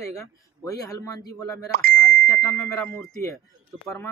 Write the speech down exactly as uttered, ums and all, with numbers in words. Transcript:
रहेगा। वही हनुमान जी बोला मेरा हर चट्टान में मेरा मूर्ति है। तो परमा।